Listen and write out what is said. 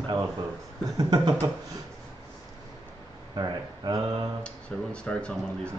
I love both. All right. So everyone starts on one of these.